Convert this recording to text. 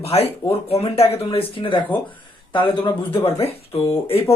ভাই, ওর কমেন্টটা আগে তোমরা স্ক্রিনে দেখো, তাহলে তোমরা বুঝতে পারবে। তো এই।